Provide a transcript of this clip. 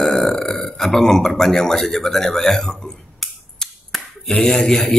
Apa memperpanjang masa jabatan ya Pak ya? Ya.